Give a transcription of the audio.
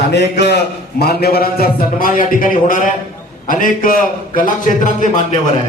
अनेक मान्यवरांचा सन्मान या ठिकाणी होणार आहे. अनेक कला क्षेत्रातले मान्यवर आहे.